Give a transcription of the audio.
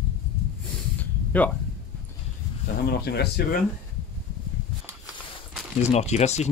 Ja, dann haben wir noch den Rest hier drin. Hier sind noch die restlichen.